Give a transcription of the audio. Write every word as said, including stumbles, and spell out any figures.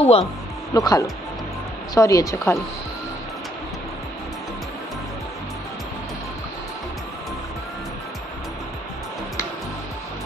हुआ? लो खा लो। सॉरी, अच्छा खा लो।